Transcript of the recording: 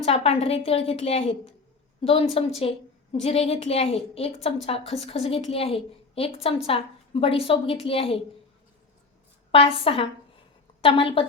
चमचा पांढरे तीळ घेतले आहेत, 2 चमचे जिरे घेतले आहे, 1 चमचा खसखस घेतली आहे, 1 चमचा बडीसोप घेतली आहे, 5-6 तमालपत्र.